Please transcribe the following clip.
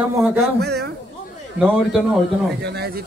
Estamos acá. No, ahorita no, ahorita no.